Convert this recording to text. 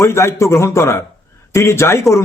ওই দায়িত্ব গ্রহণ করার। তিনি যাই করুন।